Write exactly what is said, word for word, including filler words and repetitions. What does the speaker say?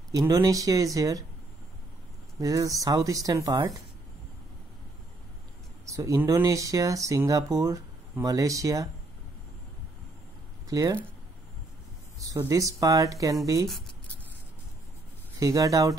Indonesia is here. This is southeastern part. So Indonesia, Singapore, Malaysia. Clear? So this part can be figured out.